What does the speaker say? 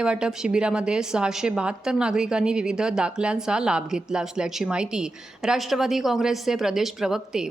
वाटप शिबिरामध्ये 672 नागरिकांनी विविध दाखल्यांचा लाभ घेतला असल्याची माहिती राष्ट्रवादी काँग्रेसचे प्रदेश प्रवक्ते.